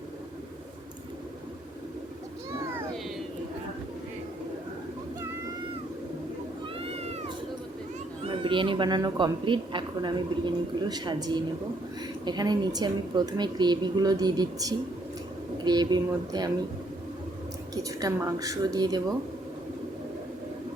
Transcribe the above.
আমার বিরিয়ানি বানানো কমপ্লিট। এখন আমি বিরিয়ানিগুলো সাজিয়ে নেব। এখানে নিচে আমি প্রথমে গ্রেভিগুলো দিয়ে দিচ্ছি। গ্রেভির মধ্যে আমি কিছুটা মাংস দিয়ে দেব।